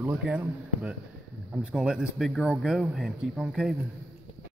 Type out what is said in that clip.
Look at them, but I'm just gonna let this big girl go and keep on caving.